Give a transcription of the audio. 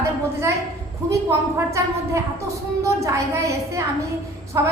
তাদের বলতে চাই, খুবই কম খরচার মধ্যে এত সুন্দর জায়গায় এসে আমি সবাই।